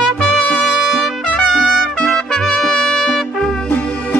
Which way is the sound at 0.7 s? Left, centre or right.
Centre.